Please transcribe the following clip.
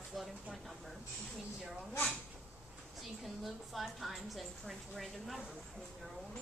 Floating point number between 0 and 1. So you can loop 5 times and print a random number between 0 and